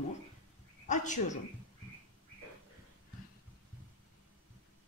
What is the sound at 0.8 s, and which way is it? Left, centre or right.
Speech, left.